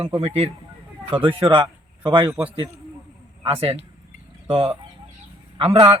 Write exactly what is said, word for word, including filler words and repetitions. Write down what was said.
কমিটির সদস্যরা সবাই উপস্থিত আছেন। তো আমরা।